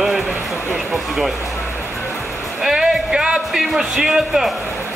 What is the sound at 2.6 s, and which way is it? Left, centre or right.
A man's voice, centre.